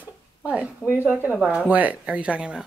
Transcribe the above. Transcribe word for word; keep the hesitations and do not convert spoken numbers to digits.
What? What are you talking about? What are you talking about?